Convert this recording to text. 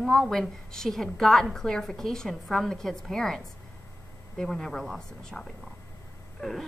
Mall when she had gotten clarification from the kid's parents. They were never lost in a shopping mall.